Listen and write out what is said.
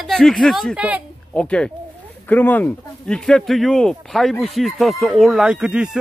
Six sister. 오케이. 그러면 except you, five sisters all like this.